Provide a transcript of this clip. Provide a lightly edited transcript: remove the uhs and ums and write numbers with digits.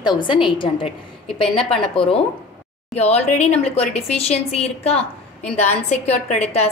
800. இப்போ என்ன பண்ண போகிறோம்? இங்கே ஆல்ரெடி நம்மளுக்கு ஒரு டிஃபிஷியன்சி இருக்கா? இந்த அன்செக்யூர்ட் கிரெடிட்டார்ஸ்.